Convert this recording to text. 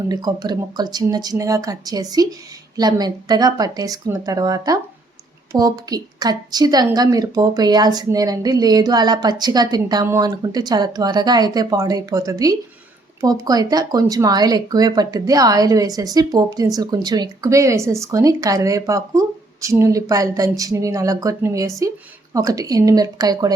కొబ్బరి ముక్కలు చిన్న చిన్నగా కట్ చేసి ఇలా మెత్తగా పట్టేసుకున్న తర్వాత పోపుకి ఖచ్చితంగా మీరు పోపు వేయాల్సిందేనండి. లేదు అలా పచ్చిగా తింటాము అనుకుంటే చాలా త్వరగా అయితే పాడైపోతుంది. పోపుకు అయితే కొంచెం ఆయిల్ ఎక్కువే పట్టిద్ది. ఆయిల్ వేసేసి పోపు దినుసులు కొంచెం ఎక్కువే వేసేసుకొని కరివేపాకు, చిన్నుల్లిపాయలు దంచినవి నలగొట్టినవి వేసి ఒకటి ఎండుమిరపకాయ కూడా.